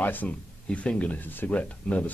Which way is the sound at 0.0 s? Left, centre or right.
Left.